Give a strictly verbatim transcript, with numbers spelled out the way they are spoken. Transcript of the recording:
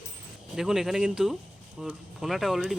দেখুন, এখানে কিন্তু ওর ফোনাটা অলরেডি।